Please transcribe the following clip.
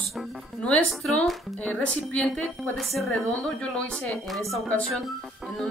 Nuestro recipiente puede ser redondo, yo lo hice en esta ocasión en un